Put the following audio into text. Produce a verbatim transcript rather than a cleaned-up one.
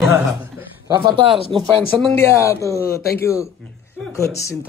Rafathar ngefans, seneng dia tuh. Thank you, Coach Shin.